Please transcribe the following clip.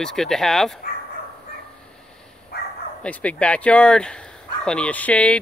Always good to have. Nice big backyard, plenty of shade.